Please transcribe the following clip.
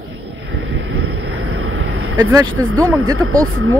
Это значит, из дома где-то 6:30.